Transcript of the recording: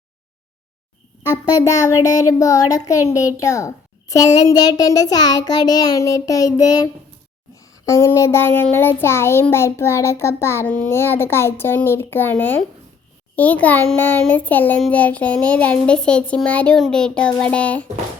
അപ്പം ഇതാ അവിടെ ഒരു ബോർഡൊക്കെ ഉണ്ട് കേട്ടോ. ചെല്ലൻ ചേട്ടന്റെ ചായക്കടയാണ് കേട്ടോ ഇത്. അങ്ങനെ ഇതാ ഞങ്ങൾ ചായയും പരിപ്പുവടയൊക്കെ പറഞ്ഞ് അത് കഴിച്ചുകൊണ്ടിരിക്കുകയാണ്. ഈ കാണുന്നതാണ് ചെല്ലൻ ചേട്ടന്. രണ്ട് ചേച്ചിമാരും ഉണ്ട് കേട്ടോ ഇവിടെ.